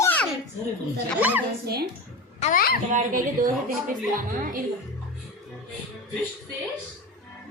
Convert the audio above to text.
దోశ. వాడికైతే దోశ తినిపిస్తాను. ఇదిగో. Fish.